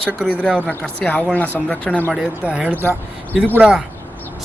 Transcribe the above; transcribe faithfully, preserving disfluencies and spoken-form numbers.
ಸಂರಕ್ಷಕರು ಇದ್ದರೆ ಅವ್ರನ್ನ ಕರೆಸಿ ಹಾವುಗಳನ್ನ ಸಂರಕ್ಷಣೆ ಮಾಡಿ ಅಂತ ಹೇಳ್ತಾ, ಇದು ಕೂಡ.